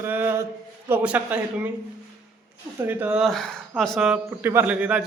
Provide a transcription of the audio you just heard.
तर बघू शकता हे तुम्ही. तर इथं असं पुट्टी भरलेली.